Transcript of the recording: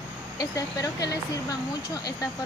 Espero que les sirva mucho esta forma.